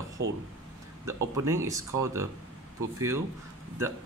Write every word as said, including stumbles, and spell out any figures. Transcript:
Hole. The opening is called the pupil. The